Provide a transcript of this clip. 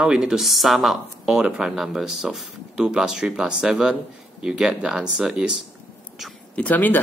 Now we need to sum up all the prime numbers. So 2 plus 3 plus 7, you get the answer is 2. Determine the